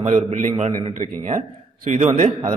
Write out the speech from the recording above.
மாதிரி ஒரு பில்டிங் மேலே நின்றுட்டு இருக்கீங்க. ஸோ இது வந்து.